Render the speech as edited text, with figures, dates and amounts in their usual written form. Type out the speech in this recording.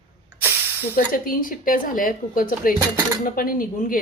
कुकरच्या 3 शिट्ट्या झाल्या आहेत. कुकरचं प्रेशर पूर्णपणे निघून गेलं.